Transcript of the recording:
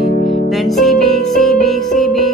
Then C B C B C B.